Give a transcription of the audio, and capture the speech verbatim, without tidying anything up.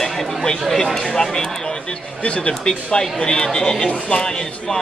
Heavyweight picture. I mean, you know, this this is a big fight, but it, it, it's flying, it's flying.